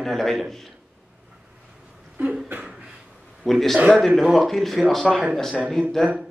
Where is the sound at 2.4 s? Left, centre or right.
Right.